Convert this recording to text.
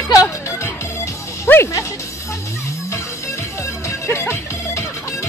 Go. Wait.